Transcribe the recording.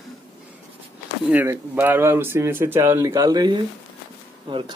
ये देखो, बार बार उसी में से चावल निकाल रही है और।